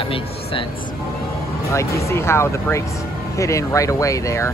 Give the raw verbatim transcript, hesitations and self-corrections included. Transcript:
That makes sense. Like, you see how the brakes hit in right away there.